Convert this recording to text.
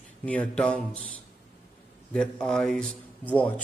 near towns. Their eyes watch.